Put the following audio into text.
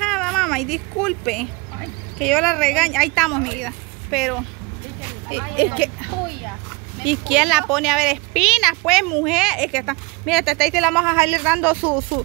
Nada, mamá, y disculpe que yo la regaño. Ahí estamos, mi vida. Pero es que... ¿Y quién la pone a ver espinas, pues, mujer? Es que está... Mira, te está ahí te la vamos a salir dando su.